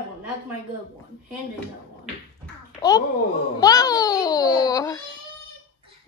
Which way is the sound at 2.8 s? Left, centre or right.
Centre.